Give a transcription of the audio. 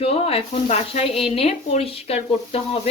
এখন বাসায় এনে পরিষ্কার করতে হবে।